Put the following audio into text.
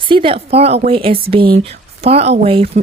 See that far away as being far away from